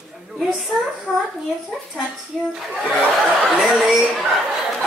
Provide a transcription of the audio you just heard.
You're so hot, I can't touch you. Lily!